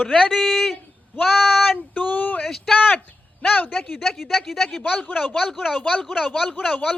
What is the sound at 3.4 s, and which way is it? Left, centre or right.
Speech, left.